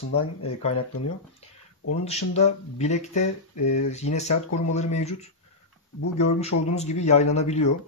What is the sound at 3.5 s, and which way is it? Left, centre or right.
Speech, left.